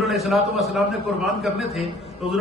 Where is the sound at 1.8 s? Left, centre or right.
Centre.